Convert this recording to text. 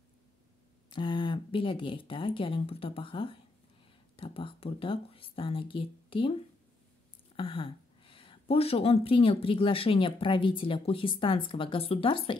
Belə deyək də, gəlin burada baxaq. Tapaq burada Kuhistana getdi. Aha. Позже он принял приглашение правителя Кухистанского государства.